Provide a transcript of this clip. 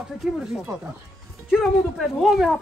Aqui, Muriçoca. Tira a mão do pé do homem, rapaz.